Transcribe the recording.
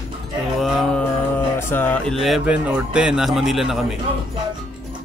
So sa 11 or 10 nasa Manila na kami.